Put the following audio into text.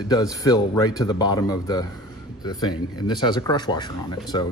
It does fill right to the bottom of the thing, and this has a crush washer on it. So